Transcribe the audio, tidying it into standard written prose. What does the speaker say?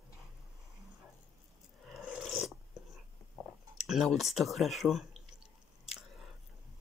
На улице так хорошо.